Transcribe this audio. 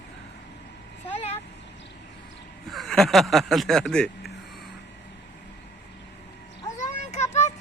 Şöyle yap. Hadi hadi. O zaman kapat.